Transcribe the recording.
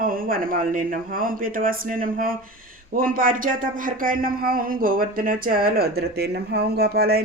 ఓం వనమాలినే నమః. ఓం పీతవాసినే నమః. ఓం పారిజాతపహర్కాయ నమః. ఓం గోవర్ధన చలోద్రతే నమః. ఓం గోపాలాయ.